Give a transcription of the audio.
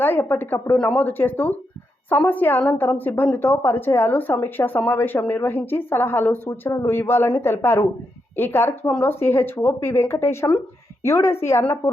ఎప్పటికప్పుడు నమోదు చేస్తూ సమస్య అనంతరం సిబ్బందితో పరిచయాలు, సమీక్షా సమావేశం నిర్వహించి సలహాలు, సూచనలు ఇవ్వాలని తెలిపారు. ఈ కార్యక్రమంలో CHO P Venkatesham, UDC Annapurna.